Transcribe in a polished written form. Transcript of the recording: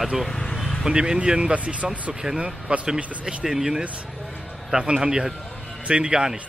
Also von dem Indien, was ich sonst so kenne, was für mich das echte Indien ist, davon haben die halt, sehen die gar nichts.